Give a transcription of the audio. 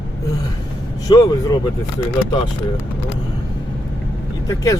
Що ви зробите з цією Наташею? І таке.